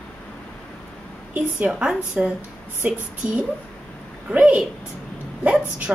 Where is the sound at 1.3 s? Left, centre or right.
Centre.